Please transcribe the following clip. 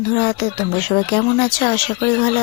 বন্ধুরা, তো তোমরা সবাই কেমন আছো? আশা করি ভালো।